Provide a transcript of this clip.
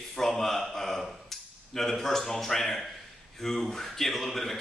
From another personal trainer who gave a little bit of a